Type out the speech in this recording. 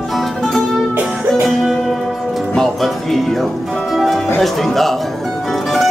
Mal batiam as trindades.